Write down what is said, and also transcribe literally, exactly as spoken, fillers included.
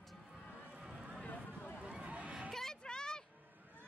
Can I try?